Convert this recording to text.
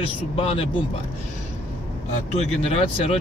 Su Bane Bumbar. A to je generacija.